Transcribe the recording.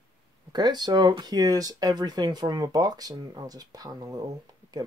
Okay, so here's everything from the box, and I'll just pan a little, get